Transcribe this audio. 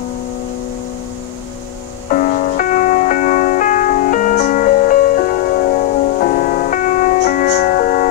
(no speech)